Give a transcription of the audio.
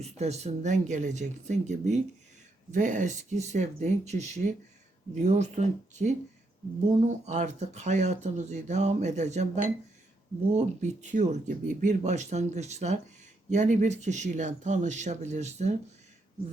Üstesinden geleceksin gibi ve eski sevdiğin kişi diyorsun ki bunu artık hayatınızı devam edeceğim ben, bu bitiyor gibi bir başlangıçlar, yeni bir kişiyle tanışabilirsin.